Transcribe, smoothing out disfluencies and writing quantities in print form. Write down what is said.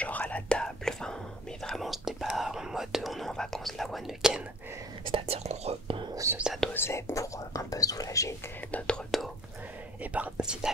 Genre à la table, enfin, mais vraiment c'était pas en mode on est en vacances la one again, c'est-à-dire qu'on s'adossait pour un peu soulager notre dos. Et ben si.